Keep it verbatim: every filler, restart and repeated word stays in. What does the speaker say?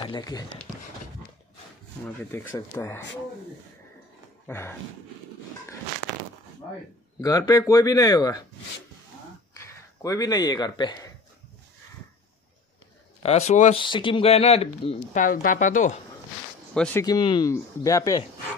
लेके वहाँ पे देख सकता है। घर पे कोई भी नहीं होगा, कोई भी नहीं है घर पे। वो सिक्किम गए ना पा, पापा तो वो सिक्किम ब्याह पे।